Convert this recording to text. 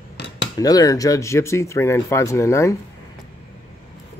Another Aaron Judge Gypsy, 3 9 5s and a 9.